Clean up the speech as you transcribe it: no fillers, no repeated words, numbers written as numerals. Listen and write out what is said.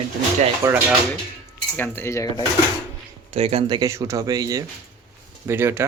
Tripod রাখা হবে এখান থেকে, এই জায়গাটায়। তো এখান থেকে শ্যুট হবে এই যে ভিডিওটা।